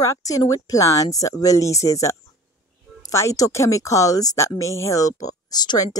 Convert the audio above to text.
Interacting with plants releases phytochemicals that may help strengthen